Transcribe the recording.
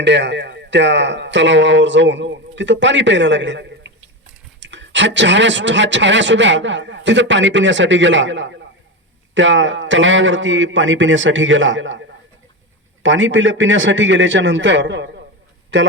मेंढ्या त्या तलावावर जाऊन तिथं पाणी प्यायला लागले. हा छावा सुद्धा तिथं पाणी पिण्यासाठी गेला, त्या तलावावरती पाणी पिण्यासाठी गेला. पाणी पिण्यासाठी गेल्याच्या नंतर त्याला.